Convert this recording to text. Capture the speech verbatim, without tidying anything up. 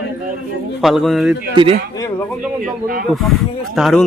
ফল্গু নদীর তীরে। উফ, দারুণ।